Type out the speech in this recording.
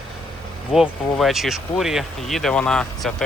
Вовк в овечій шкурі, їде вона, ця.